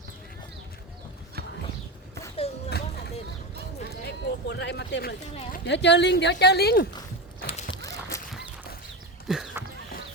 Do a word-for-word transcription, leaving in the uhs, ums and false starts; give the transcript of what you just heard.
ตึงแล้วก็หาเด่น ไม่กลัวขนอะไรมาเต็มเลย เดี๋ยวเจอลิง เดี๋ยวเจอลิง